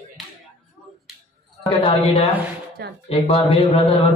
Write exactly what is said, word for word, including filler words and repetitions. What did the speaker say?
का टारगेट है। एक बार फिर ब्रदर।